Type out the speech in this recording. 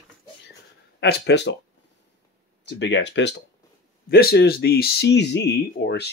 That's a pistol. It's a big-ass pistol. This is the CZ or